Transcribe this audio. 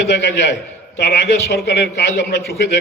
দেখা যায়, তার আগে সরকারের কাজ আমরা চোখে।